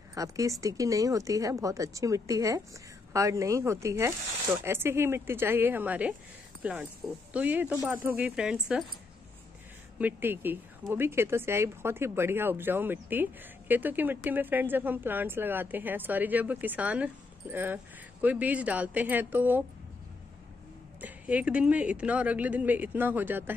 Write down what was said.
आपकी स्टिकी नहीं होती है, बहुत अच्छी मिट्टी है, हार्ड नहीं होती है। तो ऐसे ही मिट्टी चाहिए हमारे प्लांट्स को। तो ये तो बात हो गई फ्रेंड्स मिट्टी की, वो भी खेतों से आई बहुत ही बढ़िया उपजाऊ मिट्टी। खेतों की मिट्टी में फ्रेंड्स जब हम प्लांट्स लगाते हैं, सॉरी जब किसान कोई बीज डालते हैं तो वो एक दिन में इतना और अगले दिन में इतना हो जाता है।